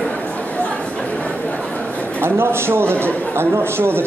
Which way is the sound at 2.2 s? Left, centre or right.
Right.